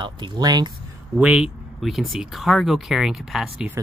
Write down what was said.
The length, weight, we can see cargo carrying capacity for